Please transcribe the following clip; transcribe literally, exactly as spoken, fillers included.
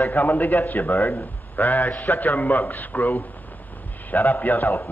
They're coming to get you, Berg. Uh, shut your mug, Screw. Shut up yourself.